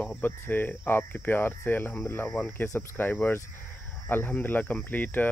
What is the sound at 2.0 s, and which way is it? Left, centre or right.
Speech, left.